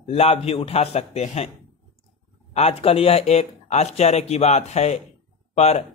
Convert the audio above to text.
लाभ भी उठा सकते हैं। आजकल यह एक आश्चर्य की बात है, पर।